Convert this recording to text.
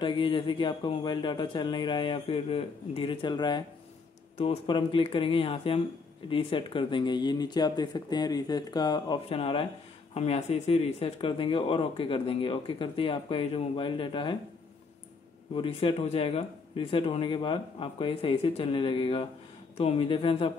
जैसे कि आपका मोबाइल डाटा चल नहीं रहा है या फिर धीरे चल रहा है, तो उस पर हम क्लिक करेंगे। यहाँ से हम रीसेट कर देंगे। ये नीचे आप देख सकते हैं रीसेट का ऑप्शन आ रहा है, हम यहाँ से इसे रीसेट कर देंगे और ओके कर देंगे। ओके करते ही आपका ये जो मोबाइल डाटा है वो रीसेट हो जाएगा। रीसेट होने के बाद आपका ये सही से चलने लगेगा। तो उम्मीद है फ्रेंड्स आपको।